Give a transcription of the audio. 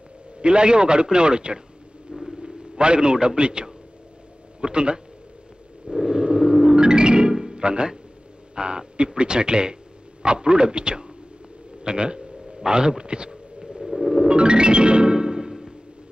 ఇలాగే ఒక అడుక్కునేవాడు వచ్చాడు, వాడికి నువ్వు డబ్బులు ఇచ్చావు, గుర్తుందా? రంగా, ఇప్పుడు ఇచ్చినట్లే అప్పుడు డబ్బు ఇచ్చావు. రంగా, బాగా గుర్తించుకో.